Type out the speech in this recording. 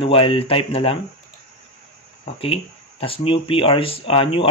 Manual type na lang. Okay? Tas new